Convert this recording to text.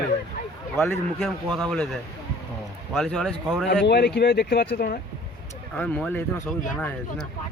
ওয়ালিশ মুখে কথা বলে দেয়, ওয়ালিশ ওয়ালিশ খবর হয়ে যায়। আর মোবাইলে কিভাবে দেখতে পাচ্ছ তোমরা? আমার মোবাইলে এতে সবই জানা হয়ে গেছে না।